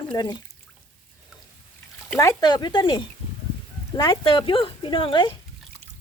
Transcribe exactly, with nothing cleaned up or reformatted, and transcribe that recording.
เลยนี่ หลายเติบอยู่ตัวนี่ หลายเติบอยู่พี่น้องเอ้ย